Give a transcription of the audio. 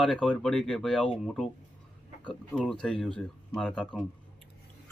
ખબર પડી કે ભાઈ આવું મોટું ઓલું થઈ ગયું છે મારા કાકાનું.